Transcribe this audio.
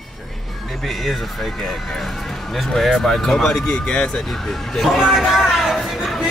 This bit is a fake ass gas station. This where everybody come out. Nobody get gas at this bitch. Oh my God!